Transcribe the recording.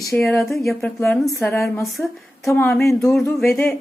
İşe yaradı. Yapraklarının sararması tamamen durdu ve de